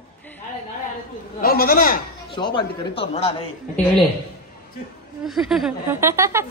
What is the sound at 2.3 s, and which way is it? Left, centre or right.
A man's voice, centre.